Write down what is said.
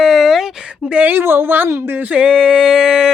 தெய்வம் வந்து.